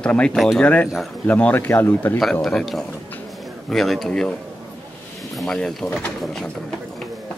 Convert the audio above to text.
Potrà mai togliere l'amore che ha lui per il Toro. Per il Toro. Lui ha detto: io la maglia del Toro la porterò sempre nel cuore.